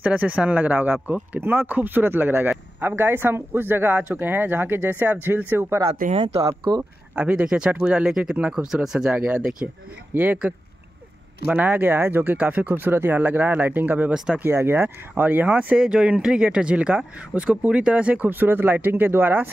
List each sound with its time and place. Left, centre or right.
0.0 s speech: centre; by 5.8 s right
6.3 s speech: right
7.2 s speech: centre
9.1 s speech: centre
11.5 s speech: right
14.1 s speech: centre
14.4 s speech: right; by 18.3 s centre
18.3 s speech: right